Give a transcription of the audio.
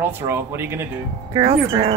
Girl throw. What are you gonna do? Girl throw.